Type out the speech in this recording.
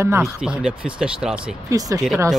Nachbar. Richtig, in der Pfisterstraße. Pfisterstraße.